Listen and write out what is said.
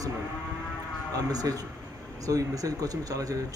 ఆ message. So ఈ message కోసం చాలా.